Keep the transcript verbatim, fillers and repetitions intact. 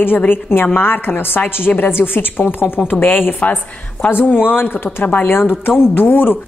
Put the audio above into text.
De abrir minha marca, meu site g brasil fit ponto com ponto b r, faz quase um ano que eu tô trabalhando tão duro.